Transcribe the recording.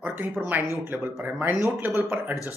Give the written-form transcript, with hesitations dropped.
और कहीं पर माइन्यूट लेवल पर है। माइन्यूट लेवल पर एडजस्ट।